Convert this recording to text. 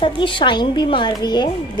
साथ ये शाइन भी मार रही है।